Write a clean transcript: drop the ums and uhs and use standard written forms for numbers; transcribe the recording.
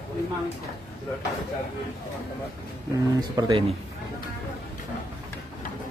Seperti ini.